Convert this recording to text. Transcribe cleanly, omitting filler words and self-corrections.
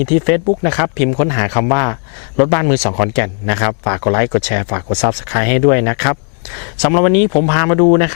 ที่ Facebook นะครับพิมพ์ค้นหาคำว่ารถบ้านมือสองขอนแก่นนะครับฝากกดไลค์กดแชร์ฝากกด Subscribe ให้ด้วยนะครับ สำหรับวันนี้ผมพามาดูนะ